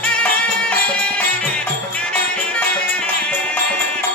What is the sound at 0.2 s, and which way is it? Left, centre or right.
Music, centre.